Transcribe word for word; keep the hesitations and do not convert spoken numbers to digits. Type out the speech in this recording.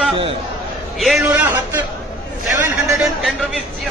ಏಳ್ನೂರ ಹತ್ತು, seven hundred and ten rupees.